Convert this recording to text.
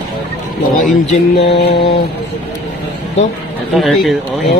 Naka-engine na ito. Ito, air filter. Oh,